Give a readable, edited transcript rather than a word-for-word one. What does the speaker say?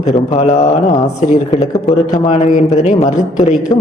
பெரும்பாலான ஆசிரியர்களுக்கு பொருத்தமானவை என்பதனை மறுத்துரைக்க.